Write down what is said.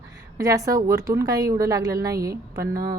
म्हणजे असं वरतून काही एवढं लागलेलं नाही आहे, पण.